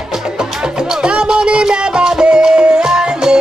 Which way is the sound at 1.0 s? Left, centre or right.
Right.